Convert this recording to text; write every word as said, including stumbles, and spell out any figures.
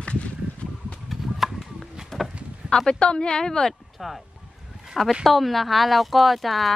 เอาไปต้มใช่ไหมพี่เบิร์ด ใช่ เอาไปต้มนะคะแล้วก็จะ